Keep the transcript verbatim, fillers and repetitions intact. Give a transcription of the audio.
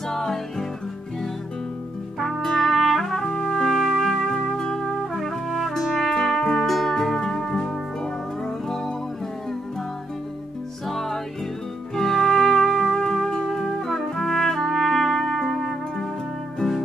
Saw you again. For a moment I saw you again.